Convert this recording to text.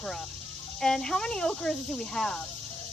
And how many okras do we have?